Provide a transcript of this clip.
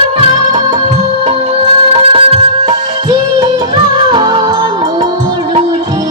জীবন মরুতে।